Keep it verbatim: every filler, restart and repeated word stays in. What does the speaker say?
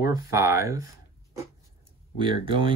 Four, five. We are going.